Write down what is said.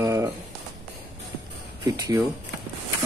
Video.